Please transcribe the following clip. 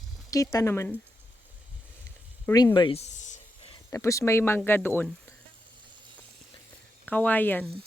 Kita naman. Rainbirds. Tapos may mangga doon. Kawayan.